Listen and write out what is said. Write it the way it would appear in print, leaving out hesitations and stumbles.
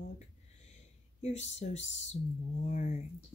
You're so smart.